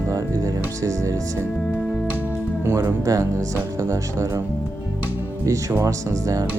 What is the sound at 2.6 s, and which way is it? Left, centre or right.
Speech, right.